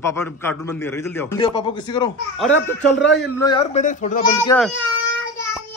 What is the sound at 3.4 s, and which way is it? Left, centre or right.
Speech, centre.